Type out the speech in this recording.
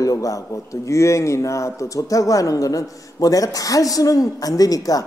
하고 또 유행이나 또 좋다고 하는 거는 뭐 내가 다 할 수는 안 되니까.